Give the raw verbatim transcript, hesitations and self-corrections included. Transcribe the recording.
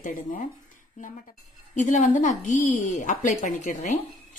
எடுங்க. நம்ம இதில் வந்து நான் கீ அப்ளை பண்ணிக்கிறேன்.